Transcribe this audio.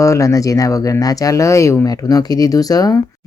અને જેના વગર ના ચાલે એવું મીઠું નાખી દીધું છે.